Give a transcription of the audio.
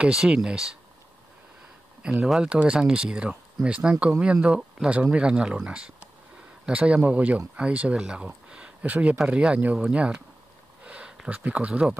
Quesines, en lo alto de San Isidro. Me están comiendo las hormigas nalonas. Las hay a mogollón, ahí se ve el lago. Eso ye pa Riaño, Boñar, los Picos de Europa.